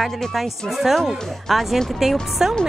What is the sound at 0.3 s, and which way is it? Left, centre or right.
A woman's voice, centre.